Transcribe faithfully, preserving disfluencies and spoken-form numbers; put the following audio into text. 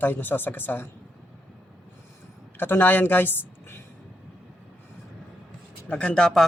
Tayo nasasagasaan. Katunayan guys, naghanda pa.